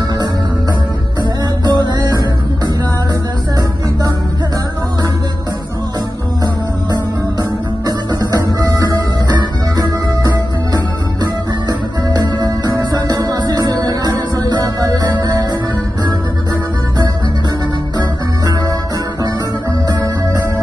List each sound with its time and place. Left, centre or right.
1.6 s music: right
6.4 s music: right
17.9 s music: right